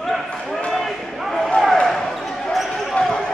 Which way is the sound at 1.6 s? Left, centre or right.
Centre.